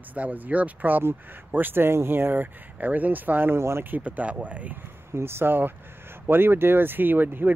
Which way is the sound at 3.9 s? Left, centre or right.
Right.